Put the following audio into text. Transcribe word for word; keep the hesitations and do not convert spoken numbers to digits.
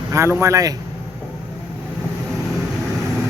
อ่าลุงมาลัย